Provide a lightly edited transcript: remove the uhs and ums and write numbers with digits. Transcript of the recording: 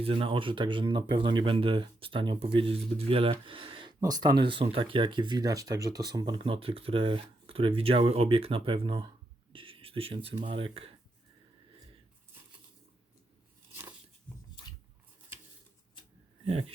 Widzę na oczy, także na pewno nie będę w stanie opowiedzieć zbyt wiele. No, stany są takie, jakie widać, także to są banknoty, które widziały obieg na pewno. 10 tysięcy marek. Jakieś